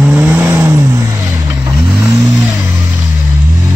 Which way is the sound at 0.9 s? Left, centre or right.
Right.